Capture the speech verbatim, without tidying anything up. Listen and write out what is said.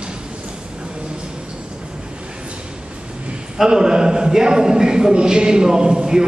Allora, diamo un piccolo cenno. Io